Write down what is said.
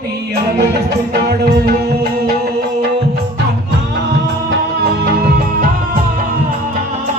అలమటిస్తున్నాడు. అన్నా.